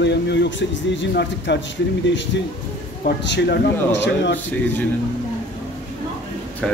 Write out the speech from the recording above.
Yakalayamıyor yoksa izleyicinin artık tercihleri mi değişti? Farklı şeylerden mi hoşlanıyor artık? Seyircinin.